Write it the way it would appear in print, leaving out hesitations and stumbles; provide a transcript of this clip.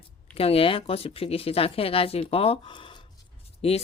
경에 꽃이 피기 시작해 가지고 2,